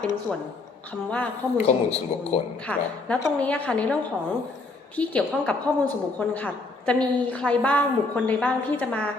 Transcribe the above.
เป็นส่วนคำว่าข้อมูล ข้อมูลส่วนบุคคล ค่ะ ครับ แล้วตรงนี้อะค่ะในเรื่องของที่เกี่ยวข้องกับข้อมูลส่วนบุคคลค่ะ จะมีใครบ้างบุคคลใดบ้างที่จะมา